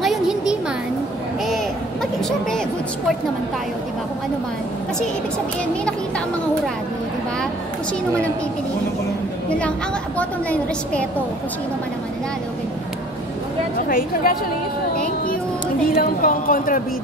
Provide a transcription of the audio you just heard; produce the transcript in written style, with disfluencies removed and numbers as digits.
Ngayon, hindi man, eh, syempre, good sport naman tayo, di ba? Kung ano man. Kasi ibig sabihin, may nakita ang mga hurado, di ba? Kung sino man ang pipiliin nila. Yun lang, ang bottom line, respeto kung sino man ang mananalo, ganyan. Okay, congratulations! Thank you! Hindi lang pang kontrabida.